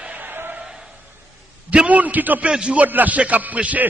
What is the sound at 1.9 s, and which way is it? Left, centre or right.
Speech, right.